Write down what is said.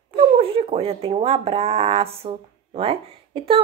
Tem um monte de coisa, tem um abraço, não é? Então,